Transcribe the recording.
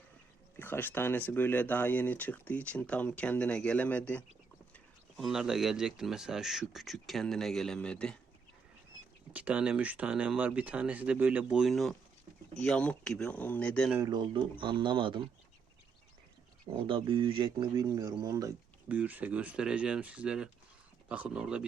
Birkaç tanesi böyle daha yeni çıktığı için tam kendine gelemedi. Onlar da gelecektir. Mesela şu küçük kendine gelemedi. İki tane, üç tane var. Bir tanesi de böyle boynu yamuk gibi. O neden öyle oldu anlamadım. O da büyüyecek mi bilmiyorum. Onu da büyürse göstereceğim sizlere. Bakın orada bir